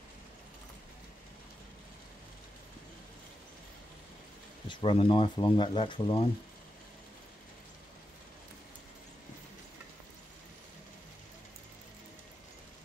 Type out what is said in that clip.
Just run the knife along that lateral line.